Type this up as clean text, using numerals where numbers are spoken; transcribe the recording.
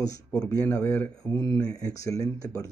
Por bien a ver un excelente partido.